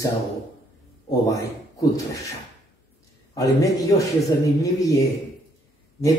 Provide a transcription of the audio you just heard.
Ovaj Kutleša. Ali meni još je zanimljivije.